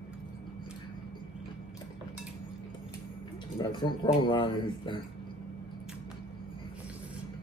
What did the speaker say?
That shrimp clothesline is.